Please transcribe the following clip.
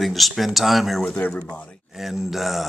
To spend time here with everybody. And